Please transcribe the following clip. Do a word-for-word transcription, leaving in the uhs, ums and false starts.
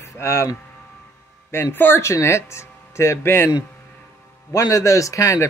Um, been fortunate to have been one of those kind of